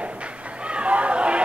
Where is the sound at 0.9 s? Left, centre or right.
Right.